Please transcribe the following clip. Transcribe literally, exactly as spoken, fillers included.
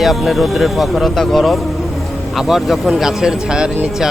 আপনার রোদ্রের প্রখরতা গরম, আবার যখন গাছের ছায়ার নিচে।